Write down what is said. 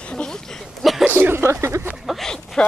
No, you won't.